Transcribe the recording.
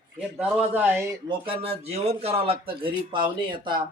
हे दरवाजा आहे, लोकांना जेवण करावं लागतं, घरी पाहुणे येतात.